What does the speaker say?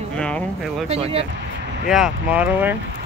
No, it looks like it. Yeah, modeler.